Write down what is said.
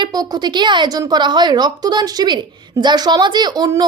পক্ষ থেকে আয়োজন করা হয় রক্তদান শিবির, যা সমাজে অন্য।